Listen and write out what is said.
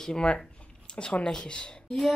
Maar het is gewoon netjes.